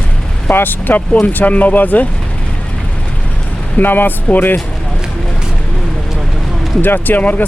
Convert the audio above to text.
5:55 বাজে, নামাজ পড়ে যাচ্ছি। আমার কাছে।